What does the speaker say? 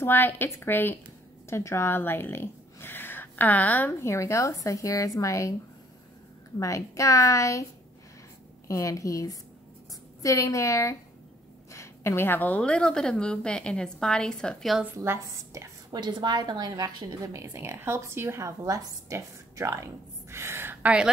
Why it's great to draw lightly. Here we go. So here's my guy, and he's sitting there, and we have a little bit of movement in his body, so it feels less stiff, which is why the line of action is amazing. It helps you have less stiff drawings. All right, let's